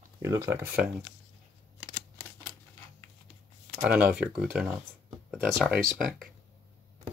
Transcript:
You look like a fan. I don't know if you're good or not, but that's our ace pack.